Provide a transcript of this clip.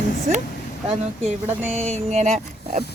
നോക്കി ഇവിടെ ഇങ്ങനെ.